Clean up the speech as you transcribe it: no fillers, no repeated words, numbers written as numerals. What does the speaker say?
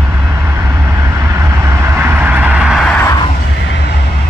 (no speech)